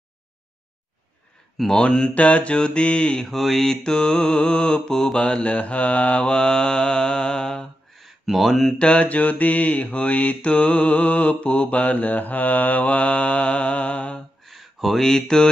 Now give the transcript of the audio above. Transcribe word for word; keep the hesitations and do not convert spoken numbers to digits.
মনটা যদি হইতো পুবাল হাওয়া, মনটা যদি হইতো পুবাল হাওয়া, হইতো।